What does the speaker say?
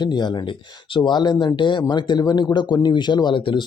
చేయాలండి. సో వాళ్ళు ఏంటంటే మనకు తెలియని కూడా కొన్ని విషయాలు వాళ్ళకి తెలుస్తాయి.